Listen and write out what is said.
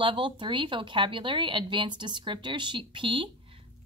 Level 3 Vocabulary Advanced Descriptors, Sheet P.